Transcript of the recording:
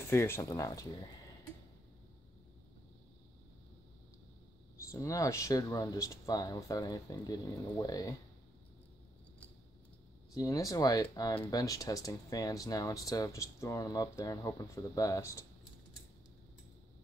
Figure something out here. So now it should run just fine without anything getting in the way. See, and this is why I'm bench testing fans now instead of just throwing them up there and hoping for the best.